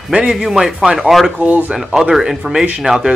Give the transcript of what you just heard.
Many of you might find articles and other information out there.